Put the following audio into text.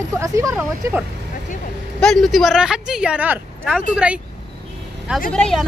Asii korra wachii korra. Bal nuti warra hajji yaanaar caaltuu bira. Caaltuu bira yaana.